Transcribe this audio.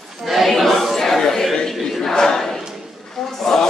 Dai nostri affetti più cari.